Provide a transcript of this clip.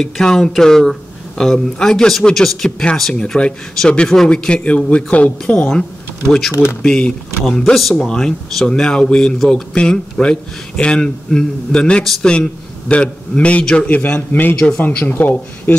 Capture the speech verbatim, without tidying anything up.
Counter, um, I guess we just keep passing it, right? So before we can, we call pawn, which would be on this line, so now we invoke ping, right? And the next thing, that major event, major function call, is